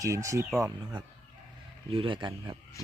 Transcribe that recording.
จีนชีป้อมนะครับ อยู่ด้วยกันครับ